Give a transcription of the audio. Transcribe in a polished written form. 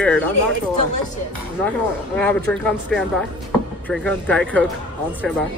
I'm not gonna lie. Delicious. I'm not gonna lie. I'm gonna have a drink on standby. Drink on Diet Coke on standby.